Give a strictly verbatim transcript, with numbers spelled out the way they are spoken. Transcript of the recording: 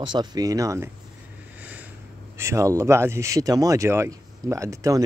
واصفي هنا ان شاء الله. بعد الشتاء ما جاي، بعد تونا.